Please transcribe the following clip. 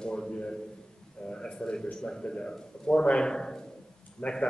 Hogy ezt a lépést megtegye a kormány.